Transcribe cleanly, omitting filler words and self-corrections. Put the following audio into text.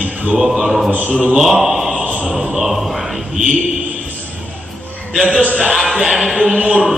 Digawa karo Rasulullah sallallahu alaihi wasallam. Dados keapikan iku.